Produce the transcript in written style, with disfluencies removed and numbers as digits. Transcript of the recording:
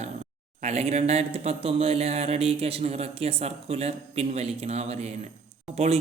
അല്ലെങ്കിൽ 2019-ലെ higher education ഇറക്കിയ circular പിൻവലിക്കണം അവർ തന്നെ. അപ്പോൾ ഈ